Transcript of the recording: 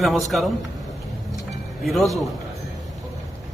నమస్కారం. ఈరోజు